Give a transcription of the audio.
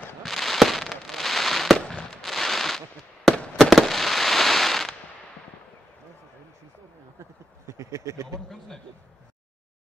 Ja, aber doch ganz nett.